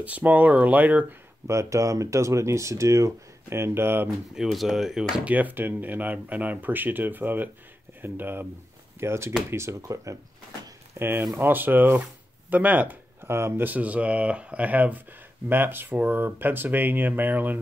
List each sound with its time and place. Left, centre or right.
0.0 s speech: centre
1.5 s speech: right
4.4 s speech: centre
5.3 s speech: right
11.0 s speech: right